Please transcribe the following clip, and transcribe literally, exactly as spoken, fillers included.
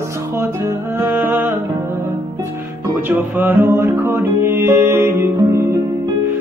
خودت کجا فرار کنی؟